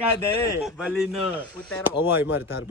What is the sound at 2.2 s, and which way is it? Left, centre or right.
Speech, left.